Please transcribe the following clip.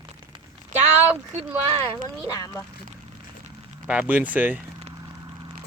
จามขึ้นมา มันมีหนามปะ ปลาบืนเสย